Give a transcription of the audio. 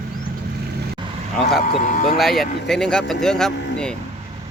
เอาครับขึ้นเบื้องรายละเอียดอีกทีนึงครับทั้งเทืองครับนี่